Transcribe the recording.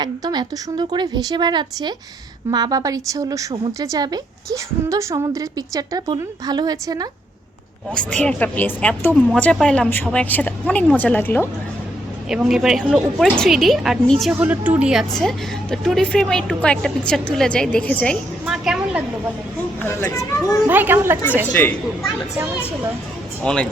একদম এত সুন্দর করে ভেসে বেড়াচ্ছে। মা বাবার ইচ্ছা হলো সমুদ্রে যাবে। কি সুন্দর সমুদ্রের পিকচারটা, বলুন ভালো হয়েছে না? অস্থির একটা প্লেস, এত মজা পাইলাম সবাই একসাথে, অনেক মজা লাগলো। এবং এবারে হলো উপরে 3D আর নিচে হলো 2D আছে। তো 2D ফ্রেমে একটু কয়েকটা পিকচার তুলে যাই, দেখে যাই। মা কেমন লাগলো বলো? খুব ভালো লাগছে। ভাই কেমন লাগছে? কেমন ছিল? অনেক।